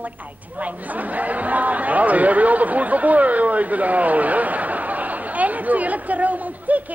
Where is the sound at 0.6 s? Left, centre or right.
Right.